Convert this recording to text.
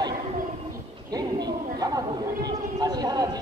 県議大和八木橿原。